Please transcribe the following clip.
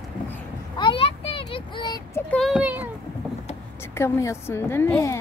Ayaklarım çıkamıyorum. Çıkamıyorsun değil mi?